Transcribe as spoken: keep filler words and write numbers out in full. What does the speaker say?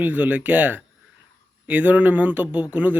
জ্বলে কে? এই ধরনের মন্তব্য কোনো।